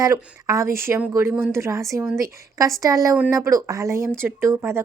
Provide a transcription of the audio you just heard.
ఆ విషయం గుడి ముందు రాసి ఉంది. కష్టాల్లో ఉన్నప్పుడు ఆలయం చుట్టూ.